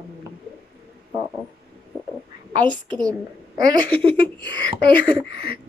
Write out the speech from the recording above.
Oo. Oo. Ice cream.